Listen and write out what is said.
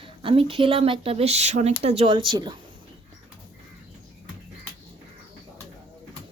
আমি খেলাম একটা, বেশ অনেকটা জল ছিল।